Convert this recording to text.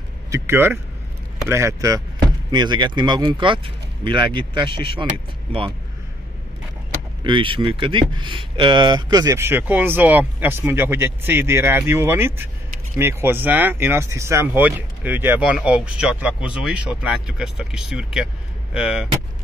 Tükör, lehet nézegetni magunkat, világítás is van itt? Van. Ő is működik. Középső konzol, azt mondja, hogy egy CD rádió van itt, még hozzá. Én azt hiszem, hogy ugye van AUX csatlakozó is, ott látjuk ezt a kis szürke.